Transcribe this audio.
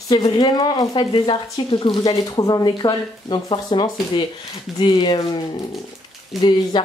C'est vraiment en fait des articles que vous allez trouver en école. Donc forcément c'est des